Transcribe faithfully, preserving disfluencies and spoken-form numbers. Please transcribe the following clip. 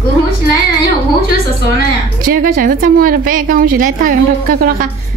Chưa có chẳng có mua được bé con chỉ lấy ta cái cái cái.